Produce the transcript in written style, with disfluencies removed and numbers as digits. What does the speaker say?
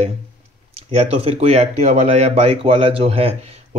या तो फिर कोई एक्टिवा वाला या बाइक वाला जो है।